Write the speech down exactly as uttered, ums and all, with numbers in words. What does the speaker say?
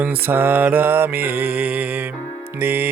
사람입니다.